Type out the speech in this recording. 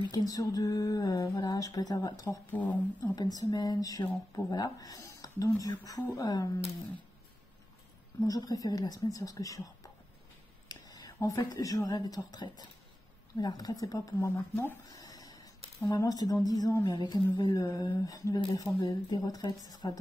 Week-end sur deux, voilà, je peux être en repos en pleine semaine, je suis en repos, voilà. Donc du coup, mon jour préféré de la semaine, c'est lorsque je suis en repos. En fait, je rêve d'être en retraite. Mais la retraite, c'est pas pour moi maintenant. Normalement, c'était dans 10 ans, mais avec une nouvelle réforme des retraites, ce sera